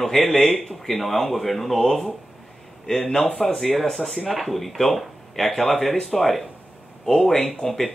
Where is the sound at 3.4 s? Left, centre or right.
Centre.